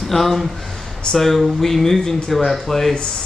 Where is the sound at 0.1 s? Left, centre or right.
Centre.